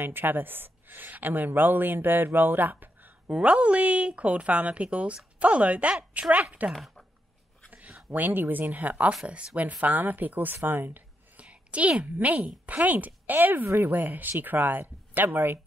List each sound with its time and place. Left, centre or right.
0.0 s speech: right
3.3 s speech: centre
6.7 s speech: centre
8.1 s speech: right
11.4 s speech: right